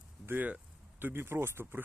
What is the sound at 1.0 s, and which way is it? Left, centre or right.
Speech, right.